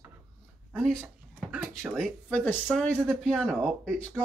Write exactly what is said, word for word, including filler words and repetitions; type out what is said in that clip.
And it's actually, for the size of the piano, it's got